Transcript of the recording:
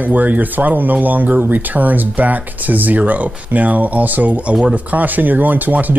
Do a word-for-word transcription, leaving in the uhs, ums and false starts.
Where your throttle no longer returns back to zero. Now, also a word of caution, you're going to want to do